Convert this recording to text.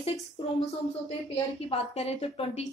6 chromosomes होते हैं। Pair की बात करें तो 20।